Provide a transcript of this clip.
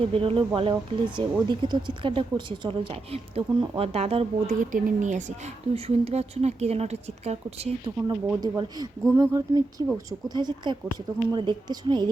বেরোলে বলে অখিলেশ যে ওদিকে তো চিৎকারটা করছে, চলো যাই। তখন দাদার বৌদিকে টেনে নিয়ে আসে, তুমি শুনতে পাচ্ছ না কে যেন একটা চিৎকার করছে? তখন বৌদি বলে, ঘুমের ঘরে তুমি কী বকছো, কোথায় চিৎকার করছো? তখন বলে, দেখতেছো না?